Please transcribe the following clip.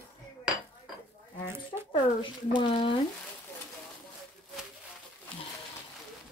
That's the first one.